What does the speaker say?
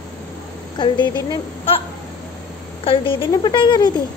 कल दीदी ने पिटाई करी थी।